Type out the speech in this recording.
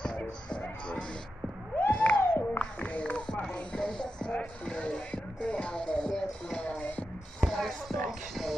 Satisfaction.